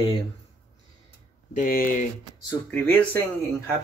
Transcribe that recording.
De suscribirse en Happy.